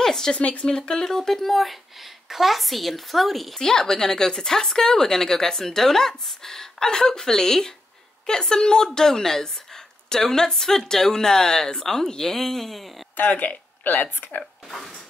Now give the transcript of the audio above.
This just makes me look a little bit more classy and floaty. So yeah, we're gonna go to Tesco, we're gonna go get some donuts, and hopefully get some more donors. Donuts for donors. Oh yeah. Okay, let's go.